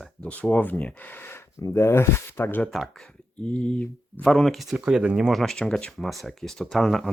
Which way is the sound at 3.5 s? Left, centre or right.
Centre.